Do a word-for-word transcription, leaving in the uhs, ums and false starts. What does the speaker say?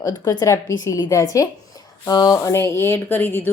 અધકચરા પીસી લીધા છે અને એ એડ કરી દીધું.